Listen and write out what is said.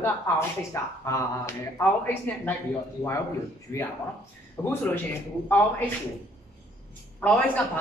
က R of x ကဘာလဲ R of x နဲ့လိုက်ပြီးတော့ဒီ y of p ကိုရွေးရပါတော့။အခုဆိုလို့ရှိရင်အခု R of x ကို R of x ကဘာ